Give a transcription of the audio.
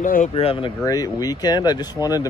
I hope you're having a great weekend. I just wanted to